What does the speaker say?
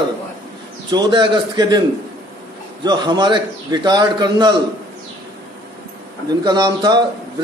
14 अगस्त के दिन जो हमारे रिटायर्ड कर्नल जिनका नाम था।